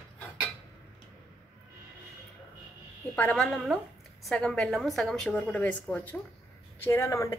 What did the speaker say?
ఈ పరమాన్నంలో సగం బెల్లము సగం షుగర్ కూడా వేసుకోవచ్చు. క్షీరాన్నం అంటే.